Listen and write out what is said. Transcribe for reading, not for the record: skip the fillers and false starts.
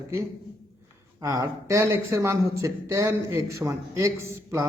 কি। আর ট্যান এক্সের মান হচ্ছে ট্যান এক্স সমান এক্স প্লাস।